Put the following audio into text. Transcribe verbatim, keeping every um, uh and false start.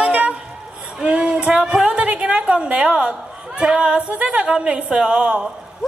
음, 제가 보여드리긴 할 건데요. 제가 수제자가 한 명 있어요.